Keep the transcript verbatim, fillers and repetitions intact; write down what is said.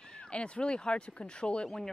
And it's really hard to control it when you're